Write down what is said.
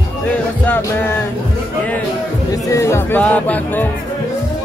Hey, what's up, man? Yeah, you see your people back home.